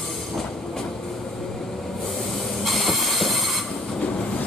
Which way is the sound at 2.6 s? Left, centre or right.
Centre.